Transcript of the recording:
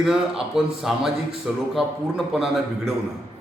आपण सामाजिक सलोखा पूर्णपणानं बिघडवणं.